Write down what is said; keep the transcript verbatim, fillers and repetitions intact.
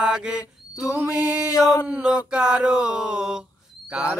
লাগে তুমি অন্য কারো। কারো।